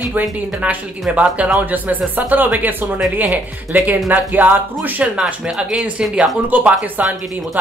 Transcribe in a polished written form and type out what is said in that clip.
T20 international की मैं बात कर रहा हूं, जिसमें से 17 विकेट्स उन्होंने लिए हैं। लेकिन क्या क्रूशियल मैच में अगेंस्ट इंडिया उनको पाकिस्तान की टीम उतार।